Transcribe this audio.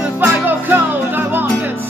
If I go cold, I won't get.